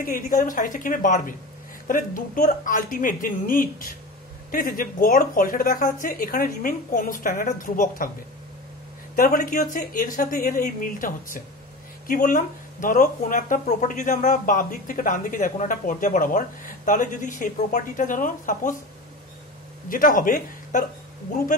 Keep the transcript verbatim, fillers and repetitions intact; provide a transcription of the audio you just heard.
থেকে এদিকে আসবে, সাইজটা কিভাবে বাড়বে। তাহলে দুটোর আলটিমেট যে নিট, ঠিক আছে, যে গড় ফল, সেটা দেখা যাচ্ছে এখানে রিমেইন কনস্ট্যান্ট, একটা ধ্রুবক থাকবে। তার ফলে কি হচ্ছে, এর সাথে এর এই মিলটা হচ্ছে। কি বললাম, ধরো কোনো একটা প্রপার্টি যদি আমরা বাঁ দিক থেকে ডান দিকে যাই কোনো একটা পর্যায় বরাবর, তাহলে যদি সেই প্রপার্টিটা ধরো সাপোজ যেটা হবে তার গ্রুপের।